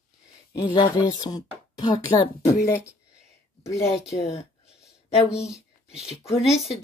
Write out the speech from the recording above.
Il avait son pote là, Blake. Blake, bah oui, mais je les connais ces